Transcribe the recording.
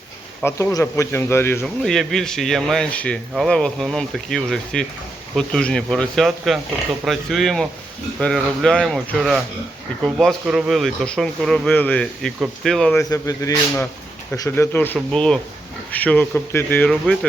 А то вже потім заріжемо. Ну, є більші, є менші, але в основному такі вже всі потужні поросятка. Тобто працюємо, переробляємо. Вчора і ковбаску робили, і тушонку робили, і коптила Леся Петрівна. Так що для того, щоб було з чого коптити і робити,